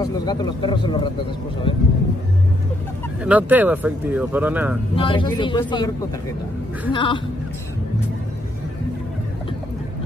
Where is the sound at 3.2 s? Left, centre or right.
Centre.